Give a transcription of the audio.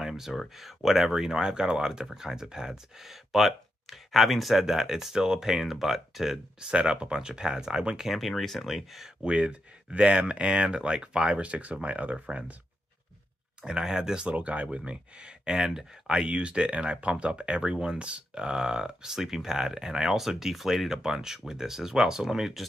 Or whatever. You know, I've got a lot of different kinds of pads. But having said that, it's still a pain in the butt to set up a bunch of pads. I went camping recently with them and like 5 or 6 of my other friends. And I had this little guy with me, and I used it and I pumped up everyone's sleeping pad. And I also deflated a bunch with this as well. So let me just